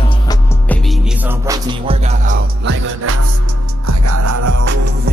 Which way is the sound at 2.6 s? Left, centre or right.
Right.